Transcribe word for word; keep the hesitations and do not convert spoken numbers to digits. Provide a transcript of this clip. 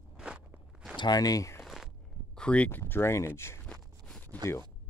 Tiny creek drainage deal.